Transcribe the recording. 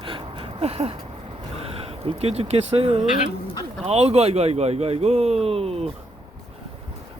웃겨 죽겠어요. 아이고, 아이고, 아이고, 아이고, 아이고.